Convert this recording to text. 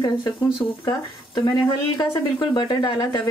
कर सकूं सूप का। तो मैंने हल्का सा बिल्कुल बटर डाला तवे।